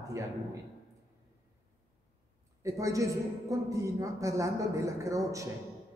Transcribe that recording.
A lui. E poi Gesù continua parlando della croce.